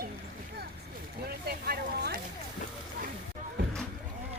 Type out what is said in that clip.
You want to say hi to Ron?